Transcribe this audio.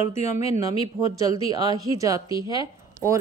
सर्दियों में नमी बहुत जल्दी आ ही जाती है और।